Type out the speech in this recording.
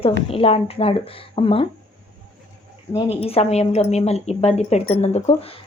ఇలా అంటున్నాడు, అమ్మా, నేను ఈ సమయంలో మిమ్మల్ని ఇబ్బంది పెడుతున్నందుకు.